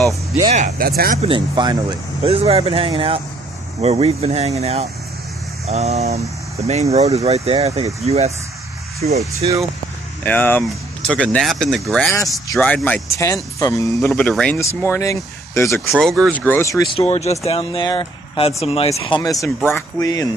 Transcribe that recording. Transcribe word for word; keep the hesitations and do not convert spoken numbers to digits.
Yeah, that's happening finally. But this is where I've been hanging out, where we've been hanging out. Um, the main road is right there. I think it's U S two oh two. Um, took a nap in the grass, dried my tent from a little bit of rain this morning. There's a Kroger's grocery store just down there. Had some nice hummus and broccoli and